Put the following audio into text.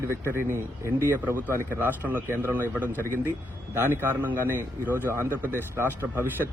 విక్టరీని NDA ప్రభుత్వానికి రాష్ట్రంలో, కేంద్రంలో ఇవ్వడం జరిగింది. దాని కారణంగానే ఈరోజు ఆంధ్రప్రదేశ్ రాష్ట్ర భవిష్యత్.